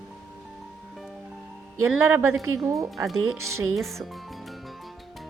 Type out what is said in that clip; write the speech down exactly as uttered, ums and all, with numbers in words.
ಎಲ್ಲರ ಬದುಕಿಗೂ ಅದೇ ಶ್ರೇಯಸ್ಸು.